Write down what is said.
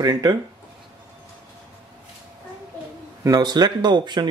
Printer. Now select the option.